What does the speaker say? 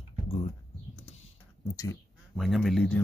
Good. Nti manya me leading.